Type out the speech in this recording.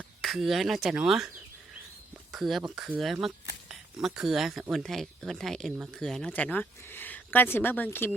เขือเนาะจ้ะเนาะ มะเขือ มะเขือ มะเขือ คนไทยเอิ้นมะเขือเนาะจ้ะเนาะ ก่อนสิมาเบิ่งคลิป